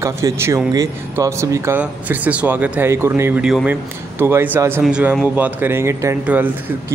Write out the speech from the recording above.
काफ़ी अच्छे होंगे। तो आप सभी का फिर से स्वागत है एक और नई वीडियो में। तो गाइस आज हम जो है वो बात करेंगे 10th 12th की।